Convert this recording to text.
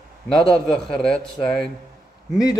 Nadat we gered zijn, niet.